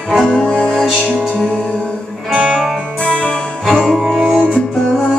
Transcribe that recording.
I should do. Hold the